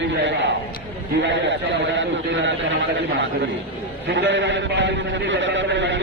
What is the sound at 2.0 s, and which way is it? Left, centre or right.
Speech, right.